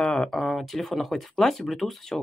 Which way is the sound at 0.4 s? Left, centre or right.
Centre.